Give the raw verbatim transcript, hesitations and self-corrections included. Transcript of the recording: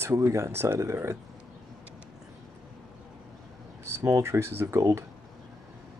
That's what we got inside of there. Small traces of gold.